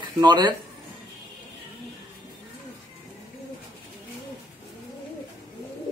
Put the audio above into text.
নরের।